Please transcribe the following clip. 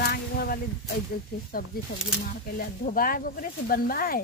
अहाँके घर वाली देखिए सब्जी सब्जी मार के ले धोबाए ओकरे से बनबाए।